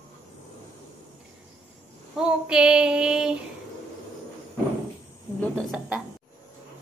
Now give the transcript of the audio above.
Okay. Luto sa ta.